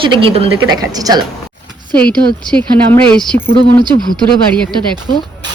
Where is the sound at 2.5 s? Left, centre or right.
Centre.